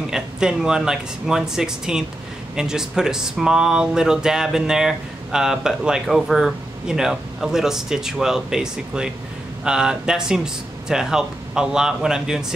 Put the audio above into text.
A thin one, like 1/16, and just put a small little dab in there, but like over, you know, a little stitch weld basically. That seems to help a lot when I'm doing.